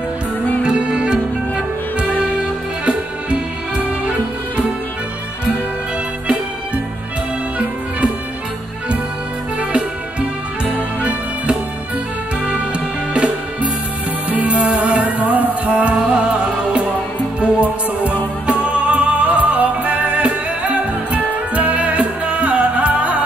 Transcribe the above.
งานวัดท่า หลวงบวงสรวงพ่อ เพชร และหน้า